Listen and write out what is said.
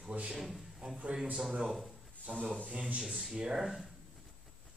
Pushing and creating some little pinches here.